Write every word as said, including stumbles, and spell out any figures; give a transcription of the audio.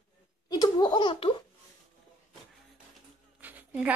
Itu bohong tuh. Enggak.